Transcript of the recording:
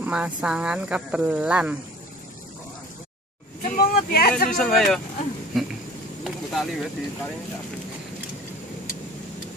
Masangan kabelan. Cemungut ya, cemungut. Ya. Tali wae ditali.